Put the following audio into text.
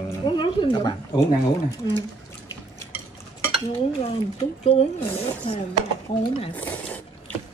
Uống nước. Các bạn uống, đang uống nè. Ừ. Uống rồi, chú uống rồi, con uống này.